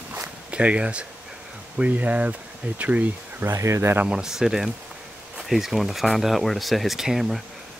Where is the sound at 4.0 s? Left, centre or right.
Centre.